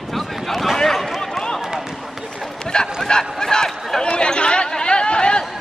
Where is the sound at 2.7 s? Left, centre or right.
Centre.